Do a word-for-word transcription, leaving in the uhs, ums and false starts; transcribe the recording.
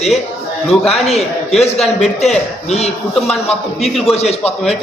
నువ్వు కానీ కేసు కానీ పెడితే నీ కుటుంబాన్ని మొత్తం పీకులు కోసేసిపోతాం. ఏంటి?